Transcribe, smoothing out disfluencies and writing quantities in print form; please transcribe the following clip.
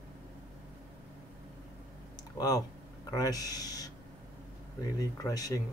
Wow, crash, really crashing.